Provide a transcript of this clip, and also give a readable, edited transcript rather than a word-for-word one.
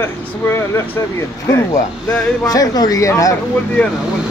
حسبوا على حسابي أنا. شكون هو؟ لاعب. صيفطوا لي أنا. ولدي أنا ولدي.